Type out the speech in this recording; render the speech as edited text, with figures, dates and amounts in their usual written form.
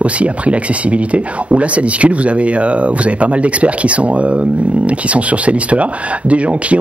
Aussi a pris l'accessibilité, où là ça discute, vous avez pas mal d'experts qui sont sur ces listes-là, des gens qui